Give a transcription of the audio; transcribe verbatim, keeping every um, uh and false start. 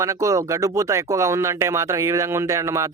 మనకు గడ్డుపూత ఎక్కువగా ఉందంటే మాత్రం ఈ విధంగా ఉంది అంటే మాత్రం.